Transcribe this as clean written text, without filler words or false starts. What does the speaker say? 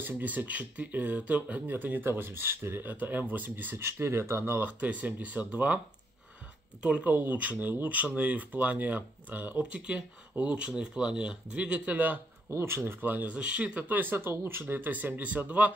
Т-84, это не Т-84, это М84, это аналог Т-72, только улучшенный. Улучшенный в плане оптики, улучшенный в плане двигателя, улучшенный в плане защиты. То есть это улучшенный Т-72.